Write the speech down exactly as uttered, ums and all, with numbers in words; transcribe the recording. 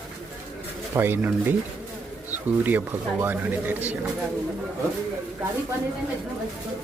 పైనుండి సూర్య భగవానుని దర్శనం.